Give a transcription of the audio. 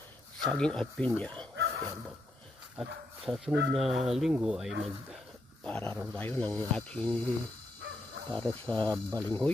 Saging at pinya. Ayan po. At sa sunod na linggo ay magpararo tayo ng ating para sa balinghoy.